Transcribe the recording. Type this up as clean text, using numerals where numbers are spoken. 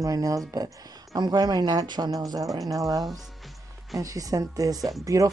My nails, but I'm growing my natural nails out right now, loves. And she sent this beautiful.